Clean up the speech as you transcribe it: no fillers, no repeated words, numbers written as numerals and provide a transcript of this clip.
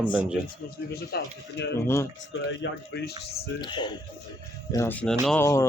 Będzie. Więc możliwe, że tam, tylko nie wiem z kolei, jak wyjść z toru tutaj. Jasne, no.